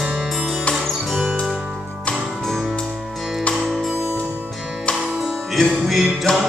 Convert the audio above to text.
If we've done